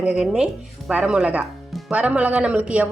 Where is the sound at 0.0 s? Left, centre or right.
Centre.